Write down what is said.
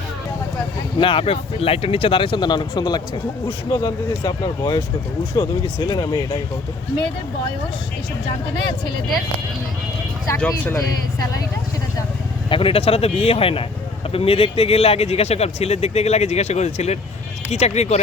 না, আপনি লাইটের নিচে দাঁড়িয়েছেন তো, না অনেক সুন্দর লাগছে। উষ্ণ জানতে চাইছে আপনার বয়স কত। উষ্ণ, তুমি কি ছেলে না মেয়ে এটাকে কত? মেয়েদের বয়স এসব জানতে নাই, আর ছেলেদের চাকরির salary। যে স্যালারিটা সেটা জানতে। এখন এটা ছাড়া তো বিয়ে হয় না। আপনি মেয়ে দেখতে গেলে আগে জিজ্ঞাসা করেন, ছেলে দেখতে গেলে আগে জিজ্ঞাসা করেন ছেলের কি চাকরি করে।